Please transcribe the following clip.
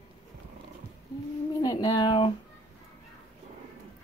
Any minute now.